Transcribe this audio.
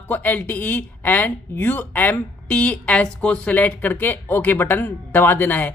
आपको LTE and UMTS को select करके ओके बटन दबा देना है।